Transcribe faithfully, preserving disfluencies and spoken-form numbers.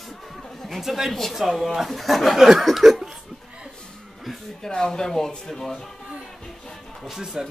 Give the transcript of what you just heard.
On se tady popsal, vole. Ty krávo, to je moc, ty vole. Pojď si sednout.